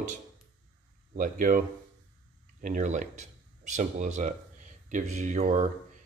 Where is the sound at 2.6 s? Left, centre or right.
Right.